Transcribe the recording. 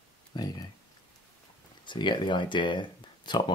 There you go. So you get the idea. Top